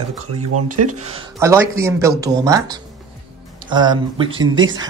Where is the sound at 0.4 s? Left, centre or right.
Right.